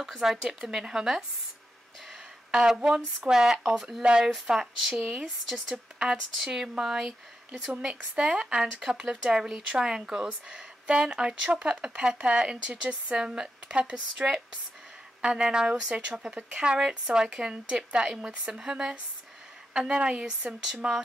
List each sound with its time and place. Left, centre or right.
0.0 s speech: centre
2.5 s speech: centre
4.0 s a woman's voice: centre
4.3 s a woman's voice: centre
20.2 s speech: centre